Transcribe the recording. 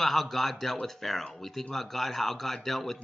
About how God dealt with Pharaoh. We think about how God dealt with